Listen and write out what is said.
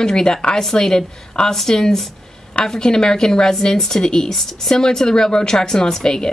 That isolated Austin's African American residents to the east, similar to the railroad tracks in Las Vegas.